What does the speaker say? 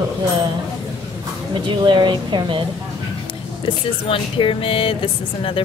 The medullary pyramid. This is one pyramid, this is another.